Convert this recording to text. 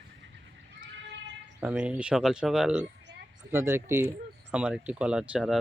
আমি সকাল সকাল আপনাদের আমার একটি কলার চারা।